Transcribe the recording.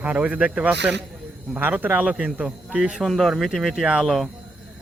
আর ওই যে দেখতে পাচ্ছেন ভারতের আলো কিন্তু কি সুন্দর মিটি মিটি আলো।